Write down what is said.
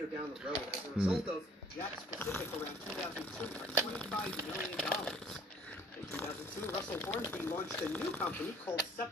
Down the road as a result of Jakks Pacific around 2002 for $25 million. In 2002, Russell Hornsby launched a new company called.